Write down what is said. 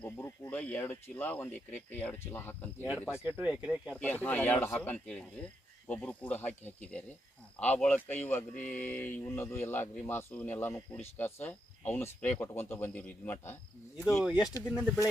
ಗೊಬ್ಬರ ಕೂಡ 2 ಚೀಲ, 1 ಎಕರೆಗೆ 2 ಚೀಲ ಹಾಕಂತ. 2 ಪ್ಯಾಕೆಟ್ ಎಕರೆಗೆ 2. ಹಾಂ, 2 ಹಾಕಂತ ಹೇಳಿದ್ರಿ. ಗೊಬ್ಬರ ಕೂಡ ಹಾಕಿದೆ ರೀ. ಆ ಬಳಕ ಇವು ಅಗ್ರಿ ಇವನ್ನದು ಎಲ್ಲ ಅಗ್ರಿ ಮಾಸು ಇವನ್ನೆಲ್ಲಾನು ಕೂಡಿಸ್ಕಾಸ ಅವನು ಸ್ಪ್ರೇ ಕೊಟ್ಕೊಂತ ಬಂದೀವ್ರಿ ಇಲ್ಲಿ ಮಟ್ಟ. ಇದು ಎಷ್ಟು ದಿನದ ಬೆಳೆ?